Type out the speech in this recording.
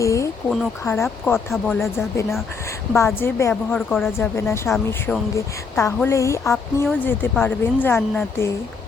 কোনো খারাপ কথা বলা যাবে না, বাজে ব্যবহার করা যাবে না স্বামীর সঙ্গে, তাহলেই আপনিও যেতে পারবেন জান্নাতে।